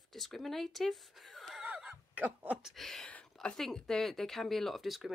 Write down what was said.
Discriminative? God. I think there can be a lot of discrimination.